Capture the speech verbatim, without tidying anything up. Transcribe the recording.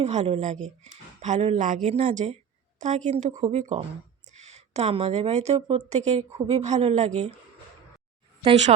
ভালো লাগে, ভালো লাগে না যে তা কিন্তু খুবই কম। তো আমাদের বাড়িতেও প্রত্যেকের খুবই ভালো লাগে। তাই।